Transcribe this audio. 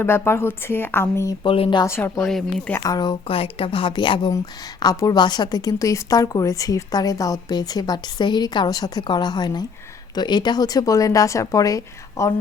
ব্যাপার হচ্ছে আমি পোল্যান্ডে আসার পরে এমনিতে আরও কয়েকটা ভাবি এবং আপুর বাসাতে কিন্তু ইফতার করেছি, ইফতারে দাওয়াত পেয়েছি, বাট সেহরি কারোর সাথে করা হয় নাই। তো এটা হচ্ছে পোল্যান্ডে আসার পরে অন্য।